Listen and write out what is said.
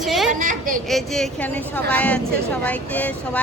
এই যে এখানে সবাই আছে, সবাইকে সবাই।